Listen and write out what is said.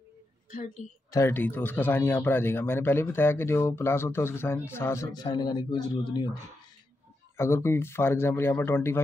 30। 30, तो उसका साइन यहाँ पर आ जाएगा। मैंने पहले भी बताया कि जो प्लस होता है उसके साइन साथ साइन लगाने की कोई ज़रूरत नहीं होती। अगर कोई फॉर एग्जांपल यहाँ पर 25।